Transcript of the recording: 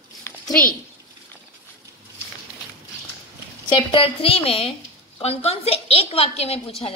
3। Chapter 3 में कौन कौन से एक वाक्य में पूछा।